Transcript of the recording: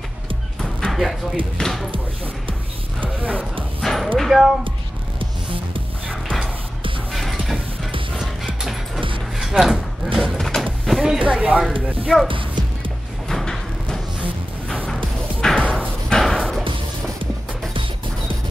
Yeah, don't either. Go for it. Show me. Show me what's up. Here we go. 10 seconds. Go.